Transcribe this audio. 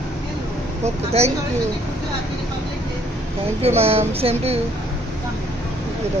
Okay, thank you. Thank you ma'am, same to you. Okay.